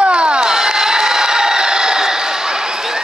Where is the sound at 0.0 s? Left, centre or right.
Right.